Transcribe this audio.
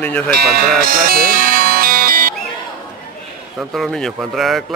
Niños ahí para entrar a clase. Están todos los niños para entrar a clase.